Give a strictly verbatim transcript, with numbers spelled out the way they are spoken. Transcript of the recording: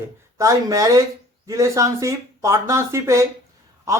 তাই marriage, relationship, পার্টনারশিপে।